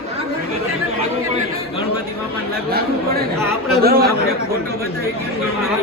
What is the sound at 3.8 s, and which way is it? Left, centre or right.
Speech, right.